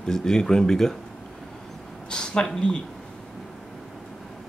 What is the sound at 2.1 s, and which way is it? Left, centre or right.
Speech, centre.